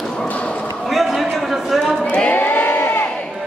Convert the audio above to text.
공연 재밌게 보셨어요? 네!